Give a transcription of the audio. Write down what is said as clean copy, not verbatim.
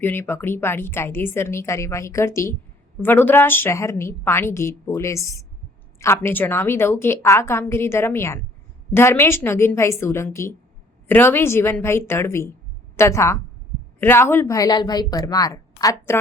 આરોપીઓને પકડી પાડી કાયદેસરની કાર્યવાહી કરતી વડોદરા શહેરની પાણીગેટ પોલીસ. આપને જણાવી દઉં કે આ કામગીરી દરમિયાન ધર્મેશ નગીનભાઈ સોલંકી, રવિ જીવનભાઈ તડવી તથા રાહુલ ભાઈલાલભાઈ પરમાર આ ત્રણ.